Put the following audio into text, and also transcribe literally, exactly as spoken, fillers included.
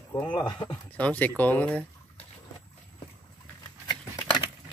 Kong lah. Som sekong.